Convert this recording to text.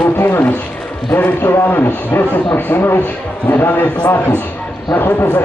Milutinović, 9 Jovanović, 10 Maksimović, 11 Matić. Na klupi za